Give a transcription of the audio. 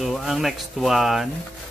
So, ang next one,